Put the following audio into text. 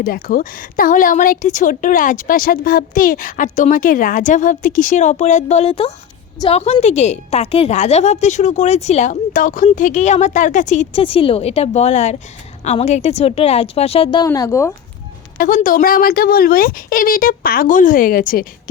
দেখো, তাহলে আমার একটি ছোট্ট রাজপ্রাসাদ ভাবতে আর তোমাকে রাজা ভাবতে কিসের অপরাধ বলো তো? যখন থেকে তাকে রাজা ভাবতে শুরু করেছিলাম তখন থেকেই আমার তার কাছে ইচ্ছা ছিল এটা বলার, আমাকে একটা ছোট্ট রাজপ্রাসাদ দাও না গো। এখন তোমরা আমাকে বলবে এই মেয়েটা পাগল হয়ে গেছে।